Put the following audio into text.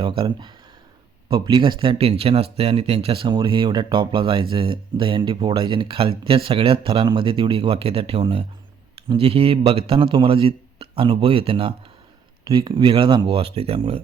कारण पब्लिक असते, टेन्शन असतं आणि त्यांच्यासमोर हे एवढ्या टॉपला जायचं, दहीहंडी फोडायची आणि खालत्या सगळ्या थरांमध्ये तेवढी एक वाक्यता ठेवणं, म्हणजे हे बघताना तुम्हाला जे अनुभव येते ना, तो एक वेगळाच अनुभव असतो आहे त्यामुळं.